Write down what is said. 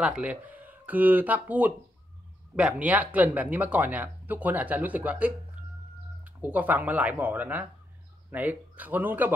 ลัดเลย คือถ้าพูด แบบนี้เกริ่นแบบนี้มาก่อนเนี่ย ทุกคนอาจจะรู้สึกว่าเอ๊ะ กูก็ฟังมาหลายหมอแล้วนะ ไหนคนนู้นก็บอก